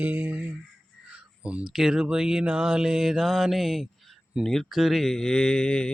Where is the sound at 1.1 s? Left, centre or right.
Centre.